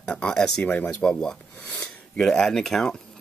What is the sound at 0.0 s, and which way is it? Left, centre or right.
Speech, centre.